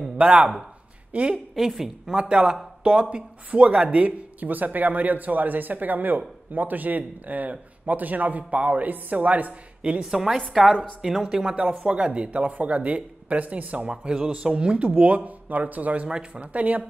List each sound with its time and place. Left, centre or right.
0.4 s speech: centre
1.3 s a woman's voice: centre
2.2 s speech: centre
2.8 s speech: right
9.8 s a woman's voice: right
10.0 s a woman's voice: centre
11.2 s speech: right
12.3 s speech: right
13.8 s speech: right
14.9 s speech: right
16.1 s speech: right
16.5 s speech: right